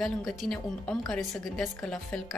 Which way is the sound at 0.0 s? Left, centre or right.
Centre.